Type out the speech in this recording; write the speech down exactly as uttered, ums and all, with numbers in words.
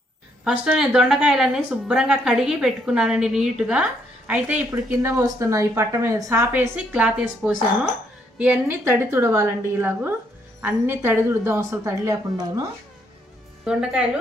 First నేను దొండకాయలన్నీ శుభ్రంగా కడిగి పెట్టుకున్నానండి నీట్గా. అయితే ఇప్పుడు కింద పోస్తున్న ఈ పట్ట మీద సాపేసి క్లాత్ వేసి పోసాను. ఇవన్నీ తడి తుడవాలండి. ఇలాగూ అన్నీ తడి తుడుద్దాం, అసలు తడి లేకుండాను. దొండకాయలు.